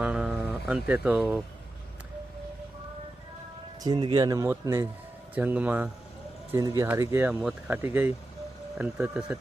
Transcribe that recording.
પણ અંતે તો જિંદગી અને મોતની જંગમાં જિંદગી હારી ગયા, મોત ખાટી ગઈ. અંતે તો.